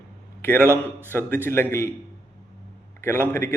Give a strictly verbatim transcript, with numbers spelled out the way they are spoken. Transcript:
കേരളം ശ്രദ്ധിച്ചില്ലെങ്കിൽ, കേരളം ഭരിക്കുന്ന